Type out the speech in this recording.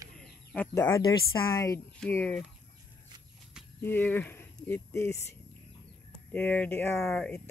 At the other side, here. Here it is. There they are.